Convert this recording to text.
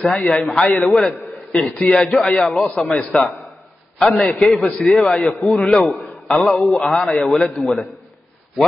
Yahay, maxaa yeele walad ixtiyaajo ayaa loo samaystaa. Anna kayfa sideebaa yakuunu lahu alla ugu ahaanaya waladun walad.